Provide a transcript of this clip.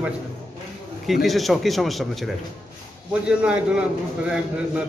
পারছি না। কি সমস্যা আপনার ছেলের? বলছে না, এক।